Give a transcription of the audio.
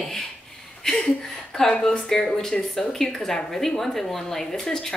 Cargo skirt, which is so cute because I really wanted one. Like, this is